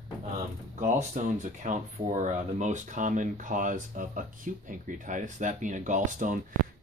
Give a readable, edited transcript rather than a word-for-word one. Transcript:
Gallstones account for the most common cause of acute pancreatitis, that being a gallstone.